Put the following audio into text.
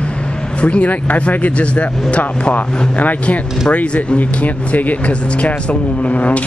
If we can get, if I get just that top part, and I can't braze it and you can't TIG it because it's cast aluminum and I don't